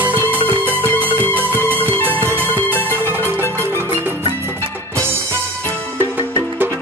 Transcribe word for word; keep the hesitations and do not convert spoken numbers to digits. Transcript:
(no speech)